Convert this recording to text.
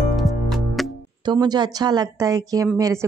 तो मुझे अच्छा लगता है कि मेरे से।